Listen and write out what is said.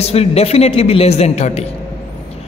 Will definitely be less than 30.